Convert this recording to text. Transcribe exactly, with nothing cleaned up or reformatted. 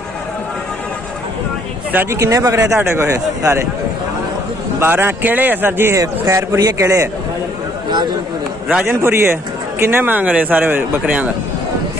Sir जी किन्ने बकरे तुहाडे कोल सारे? बारह। केड़े है सर जी? खैरपुरी है केड़े है? राजनपुरी। राजनपुरी है। किन्ने मांग रहे सारे बकरियां दा?